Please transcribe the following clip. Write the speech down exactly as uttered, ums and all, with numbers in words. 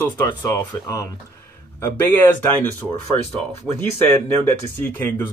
Starts off with um a big ass dinosaur. First off, when he said named that the Sea King is